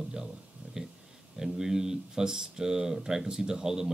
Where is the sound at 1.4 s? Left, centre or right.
Centre.